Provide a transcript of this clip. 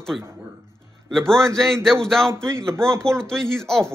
Three. LeBron James, that was down three. LeBron pulled a three. He's awful.